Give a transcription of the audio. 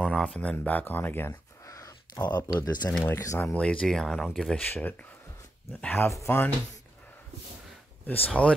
Off and then back on again. I'll upload this anyway because I'm lazy and I don't give a shit. Have fun this holiday.